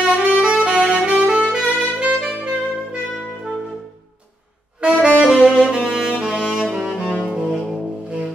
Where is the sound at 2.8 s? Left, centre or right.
Right.